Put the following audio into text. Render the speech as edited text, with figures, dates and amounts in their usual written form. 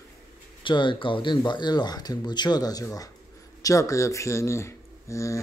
这搞定吧，一了，听不出的这个，这个也便宜。